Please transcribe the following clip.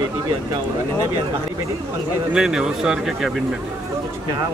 बेटी भी क्या और अनन्या भी बाहर ही बैठी थी पंखे? नहीं, वो सर के कैबिन में थी। कुछ कहा?